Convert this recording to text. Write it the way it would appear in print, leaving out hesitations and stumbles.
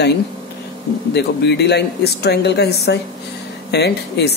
Line देखो, BD line इस triangle का हिस्सा है एंड AC।